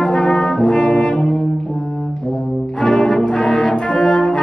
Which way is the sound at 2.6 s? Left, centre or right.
Left.